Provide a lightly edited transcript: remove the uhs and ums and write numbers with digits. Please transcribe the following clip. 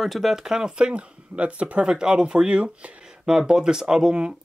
Into that kind of thing, that's the perfect album for you. Now, I bought this album.